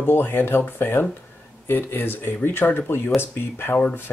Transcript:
Handheld fan. It is a rechargeable USB powered fan.